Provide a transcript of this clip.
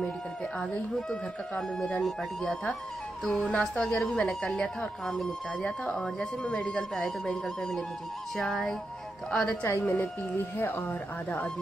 Medical पे आ गई हूँ। तो घर का काम भी मेरा निपट गया था, तो नाश्ता वगैरह भी मैंने कर लिया था और काम भी निपटा दिया था। और जैसे मैं मेडिकल पे आई तो मेडिकल पे मिले मुझे चाय, तो आधा चाय मैंने पी ली है और आधा अभी।